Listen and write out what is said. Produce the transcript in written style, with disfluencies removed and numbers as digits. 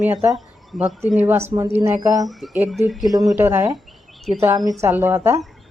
मी आता भक्ती निवासमध्ये नाही का 1-1.5 किलोमीटर आहे, तिथं आम्ही चाललो आता.